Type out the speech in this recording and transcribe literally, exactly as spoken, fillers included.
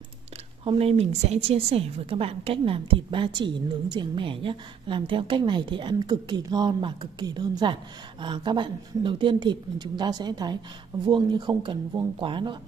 Hôm nay mình sẽ chia sẻ với các bạn cách làm thịt ba chỉ nướng riềng mẻ nhé. Làm theo cách này thì ăn cực kỳ ngon mà cực kỳ đơn giản. À, các bạn, đầu tiên thịt chúng ta sẽ thái vuông nhưng không cần vuông quá đâu ạ.